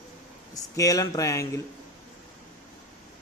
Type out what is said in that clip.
Scalene triangle.